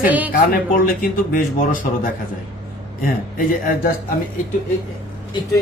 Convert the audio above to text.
কানে পড়লে কিন্তু বেশ বড় সড়ো দেখা যায়। হ্যাঁ, এই যে জাস্ট আমি একটু একটু।